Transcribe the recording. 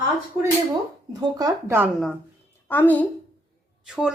আজ করে নেব ধোকার ডালনা। আমি ছোলা।